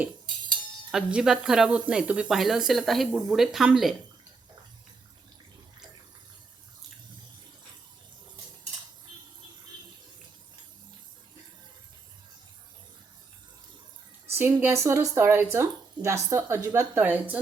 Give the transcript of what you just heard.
अजिबात खराब होत नाही. तुम्ही पाहिलं असेल आता हे बुडबुडे थांबले. सिम गॅसवरच तळायचं, जास्त अजिबात तळायचं.